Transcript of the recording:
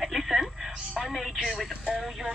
Listen, I need you with all your